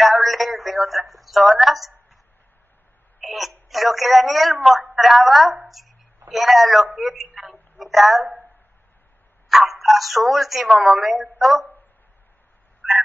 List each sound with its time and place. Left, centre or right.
0.0 s a sound: centre
3.2 s a woman's voice: centre
5.7 s a sound: centre
6.3 s a woman's voice: centre
9.5 s speech: centre
12.8 s fowl: right